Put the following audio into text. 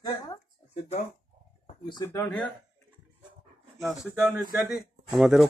Okay, sit down. You sit down here. Now sit down with daddy. আমাদের।